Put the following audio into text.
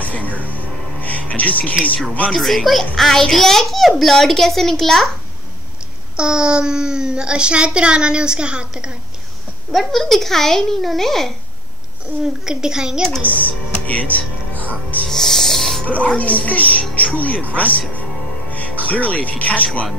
Finger. And just in case you're wondering, किसी कोई idea है कि ये ब्लड कैसे निकला? शायद पिराना ने उसके हाथ पे काट दिया। बट वो तो दिखाया ही नहीं इन्होंने। दिखाएंगे अभी। It hurts. But are these fish truly aggressive? Clearly, if you catch one,